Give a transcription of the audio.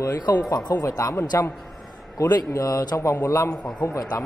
Với khoảng 0,8% cố định trong vòng một năm, khoảng 0,8.